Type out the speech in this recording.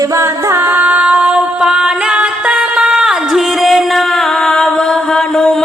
धाव पाण्यात माझी रे नाव. हनुमान.